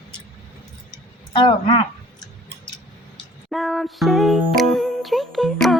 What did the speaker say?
อร่อยมาก Now I'm shaking, drinking.